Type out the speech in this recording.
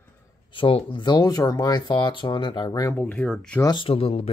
So those are my thoughts on it. I rambled here just a little bit.